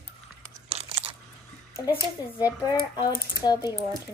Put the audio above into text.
If this is a zipper, I would still be working.